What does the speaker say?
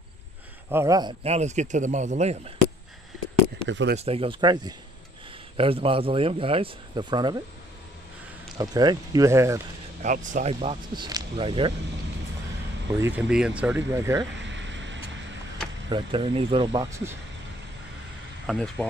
All right, now let's get to the mausoleum before this thing goes crazy. There's the mausoleum, guys, the front of it. Okay, you have outside boxes right here where you can be inserted right here. Right there in these little boxes on this wall.